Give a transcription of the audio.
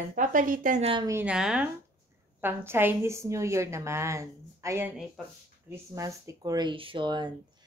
Papalitan namin ng pang Chinese New Year naman. Ayan ay pang Christmas decoration.